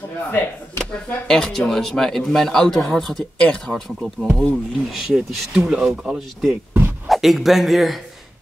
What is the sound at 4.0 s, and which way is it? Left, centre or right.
A man's voice, centre.